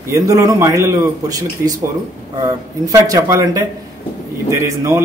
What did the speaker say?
ఎందులోనూ మహిళలు పురుషులకు తీసిపోరు. ఇన్ఫాక్ట్ చెప్పాలంటే there is no.